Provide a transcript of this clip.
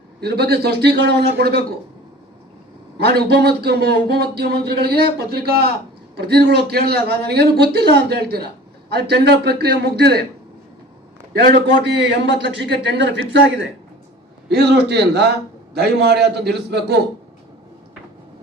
ಇದ್ರ ಬಗ್ಗೆ ಸ್ಪಷ್ಟೀಕರಣವನ್ನು ಕೊಡಬೇಕು. ಮಾನ್ಯ ಉಪಮುಖ್ಯಮಂತ್ರಿಗಳಿಗೆ ಪತ್ರಿಕಾ ಪ್ರತಿನಿಧಿಗಳು ಕೇಳಿದಾಗ ನನಗೇನು ಗೊತ್ತಿಲ್ಲ ಅಂತ ಹೇಳ್ತೀರಾ. ಅಲ್ಲಿ ಟೆಂಡರ್ ಪ್ರಕ್ರಿಯೆ ಮುಗ್ದಿದೆ. 2 ಕೋಟಿ 80 ಲಕ್ಷಕ್ಕೆ ಟೆಂಡರ್ ಫಿಕ್ಸ್ ಆಗಿದೆ. ಈ ದೃಷ್ಟಿಯಿಂದ ದಯಮಾಡಿ ಅಂತ ತಿಳಿಸ್ಬೇಕು.